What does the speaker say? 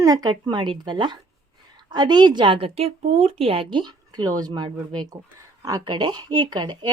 Cut ಮಾಡಿದ್ವಲ್ಲ, ಅದೇ ಜಾಗಕ್ಕೆ ಪೂರ್ತಿಯಾಗಿ ಕ್ಲೋಸ್ ಮಾಡಿಬಿಡಬೇಕು. ಆ ಕಡೆ ಈ ಕಡೆ.